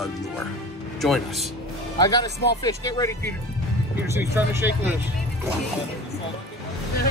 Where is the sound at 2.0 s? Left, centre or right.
Centre.